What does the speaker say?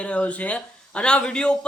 રહ્યો છે અને આ વિડીયો.